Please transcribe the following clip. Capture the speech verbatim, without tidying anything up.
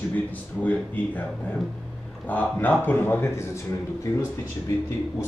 Će biti struja I L M, a napon magnetizacione induktivnosti će biti u